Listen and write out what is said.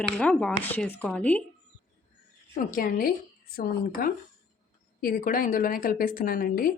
శుభ్రంగా వాష్ చేసుకోవాలి. ఓకే అండి. సో ఇంకా ఇది కూడా ఇందులోనే కలిపేస్తున్నానండి.